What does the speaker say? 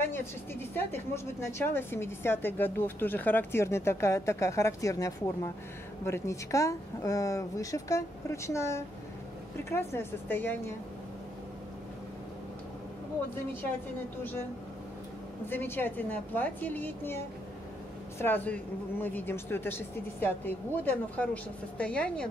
Конец 60-х, может быть, начало 70-х годов. Тоже характерная такая характерная форма воротничка, вышивка ручная. Прекрасное состояние. Вот замечательное тоже. Замечательное платье летнее. Сразу мы видим, что это 60-е годы, оно в хорошем состоянии.